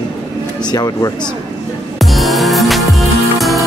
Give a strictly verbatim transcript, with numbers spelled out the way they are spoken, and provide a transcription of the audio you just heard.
See how it works.